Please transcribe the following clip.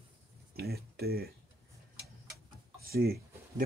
Sí.